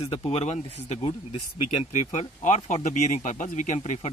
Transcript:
This is the poor one, this is the good. This we can prefer, or for the bearing purpose we can prefer.